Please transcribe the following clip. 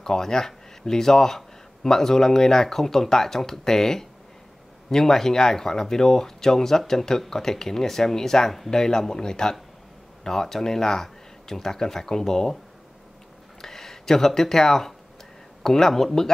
Có nha. Lý do, mặc dù là người này không tồn tại trong thực tế, nhưng mà hình ảnh hoặc là video trông rất chân thực có thể khiến người xem nghĩ rằng đây là một người thật. Đó, cho nên là chúng ta cần phải công bố. Trường hợp tiếp theo cũng là một bức.